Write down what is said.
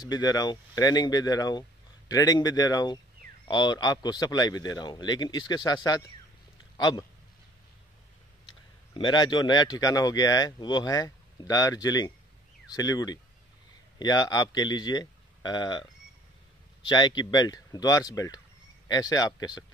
भी दे रहा हूँ, ट्रेनिंग भी दे रहा हूँ, ट्रेडिंग भी दे रहा हूँ और आपको सप्लाई भी दे रहा हूँ। लेकिन इसके साथ साथ अब मेरा जो नया ठिकाना हो गया है वो है दार्जिलिंग, सिलीगुड़ी, या आप कह लीजिए चाय की बेल्ट, द्वार्स बेल्ट, ऐसे आप कह सकते।